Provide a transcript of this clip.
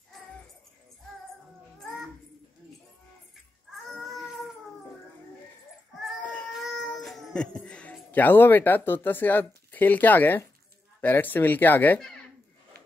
क्या हुआ बेटा, तोता से आप खेल के आ गए, पैरेट से मिल के आ गए?